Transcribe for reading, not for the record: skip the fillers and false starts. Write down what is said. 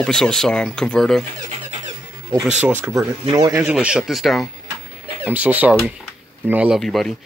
Open source converter. Open source converter. You know what, Angela, shut this down. I'm so sorry. You know I love you, buddy.